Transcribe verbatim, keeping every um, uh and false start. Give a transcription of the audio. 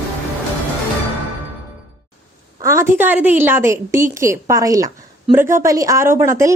ആധികാരികതയില്ലാതെ D K പറയില്ല. മൃഗബലി ആരോപണത്തിൽ.